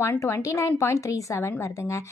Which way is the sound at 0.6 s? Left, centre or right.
Left.